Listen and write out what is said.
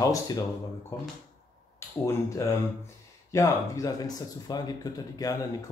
Haustier darüber gekommen. Und ja, wie gesagt, wenn es dazu Fragen gibt, könnt ihr die gerne in den